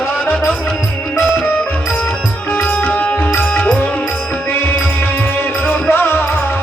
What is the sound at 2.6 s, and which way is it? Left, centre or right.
Music, left.